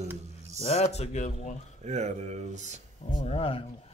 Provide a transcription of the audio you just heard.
That's a good one. Yeah, it is. All right.